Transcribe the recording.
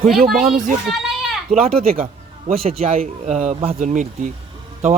पहिलं माणूस एक, तुला आठवते का वशाची आई भाजून मिळती? तेव्हा.